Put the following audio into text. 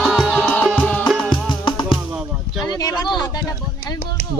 বাহ বাহ বাহ, চমৎকার। আমি বলবো।